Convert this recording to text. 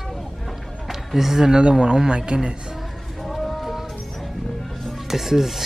This is another one. Oh my goodness. This is